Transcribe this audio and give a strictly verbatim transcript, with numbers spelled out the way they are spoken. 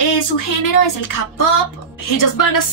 Eh, su género es el K-pop. Ellas van a